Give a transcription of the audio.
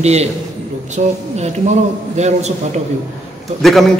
MDA group. So tomorrow they are also part of you. They're coming.